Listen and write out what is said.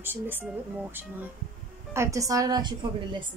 I should listen a bit more, shouldn't I? I've decided I should probably listen.